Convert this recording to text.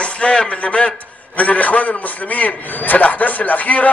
اسلام اللي مات من الاخوان المسلمين في الأحداث الأخيرة.